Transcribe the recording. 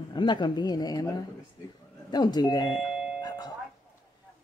I'm not going to be in it, am I? Don't do that. Uh-oh.